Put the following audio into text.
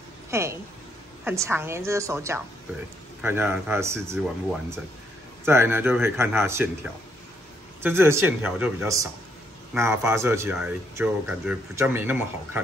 嘿，很长耶，这个手脚。对，看一下它的四肢完不完整。再来呢，就可以看它的线条，这只的线条就比较少，那发射起来就感觉比较没那么好看。